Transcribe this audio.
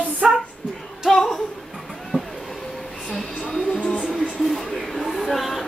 さっと。